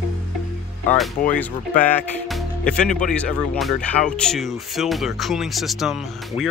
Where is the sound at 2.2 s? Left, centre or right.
Centre.